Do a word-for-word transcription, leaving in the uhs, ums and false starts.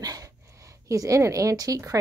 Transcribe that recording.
He's in an antique crate.